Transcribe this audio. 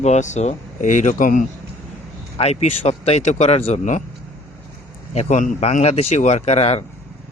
বসও এইরকম আইপি সত্যায়িত করার জন্য এখন বাংলাদেশি ওয়ার্কার আর।